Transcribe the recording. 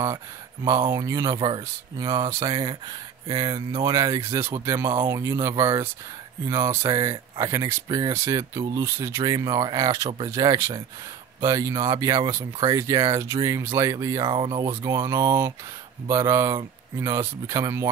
my own universe. You know what I'm saying? And knowing that it exists within my own universe, you know what I'm saying, I can experience it through lucid dreaming or astral projection. But, you know, I be having some crazy ass dreams lately. I don't know what's going on. But, you know, it's becoming more